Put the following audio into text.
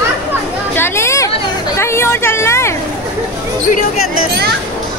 चले कहीं और चलना है वीडियो के अंदर।